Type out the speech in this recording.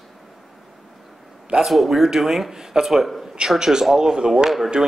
That's what we're doing. That's what churches all over the world are doing.